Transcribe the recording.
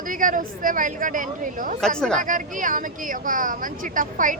చౌదరి గారు వస్తే wild card ఎంట్రీలో ఖచ్చితంగా. సంజన గారికి ఆమెకి ఒక మంచి టఫ్ ఫైట్.